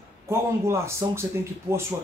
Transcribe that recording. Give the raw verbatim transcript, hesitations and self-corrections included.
Qual angulação que você tem que pôr a sua